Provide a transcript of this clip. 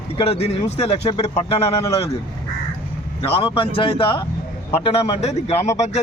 ఇక్కడ దీన్ని చూస్తే లక్షెట్టిపేట పట్టణాన్ని గ్రామ పంచాయతీ పట్టణం అంటే ఇది గ్రామ పంచాయతీ.